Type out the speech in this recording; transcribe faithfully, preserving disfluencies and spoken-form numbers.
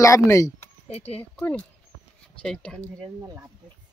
লাভ নেই। এইটা এক্ষুনি সেইটা। লাভ।